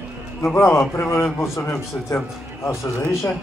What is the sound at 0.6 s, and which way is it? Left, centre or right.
A man's voice, left.